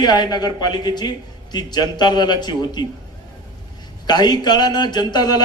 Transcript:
आहे नगरपालिकेची, ती जनता दलाची होती. काही काळानं जनता दला.